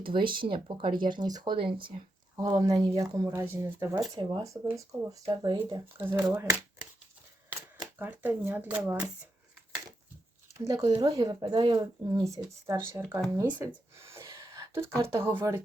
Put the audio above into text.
Підвищення по кар'єрній сходинці. Головне, ні в якому разі не здаватися, і у вас обов'язково все вийде. Козироги. Карта дня для вас. Для козирогів випадає місяць, старший аркан місяць. Тут карта говорить.